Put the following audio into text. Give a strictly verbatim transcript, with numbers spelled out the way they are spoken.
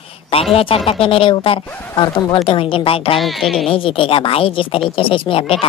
बैठ गए चढ़ करके मेरे ऊपर। और तुम बोलते हो Indian bike driving three D नहीं जीतेगा। भाई जिस तरीके से इसमें अपडेट।